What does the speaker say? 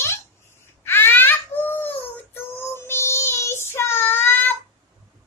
আবু তুমি সব।